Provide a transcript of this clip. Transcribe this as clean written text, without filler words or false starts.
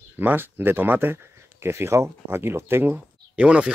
Más de tomates, que fijaos, aquí los tengo. Y bueno, fijaos.